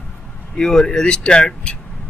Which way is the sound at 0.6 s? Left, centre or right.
Centre.